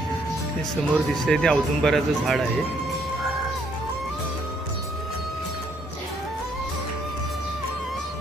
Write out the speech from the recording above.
ते समोर दिसतंय ते औदुंबराचं झाड आहे.